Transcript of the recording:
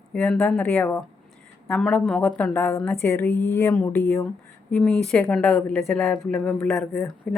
ഇതെന്താണെന്നറിയാവോ? നമ്മുടെ മുഖത്തുണ്ടാകുന്ന ചെറിയ മുടിയും ഈ മീശയൊക്കെ ഉണ്ടാകത്തില്ലേ ചില പെൺപിള്ളേർക്ക്. പിന്നെ.